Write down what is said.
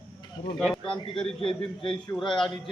क्रांतिकारी जय भीम, जय शिवराय आणि.